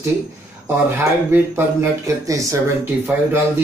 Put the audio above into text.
और heart beat पर minute कितनी 75 डाल दी।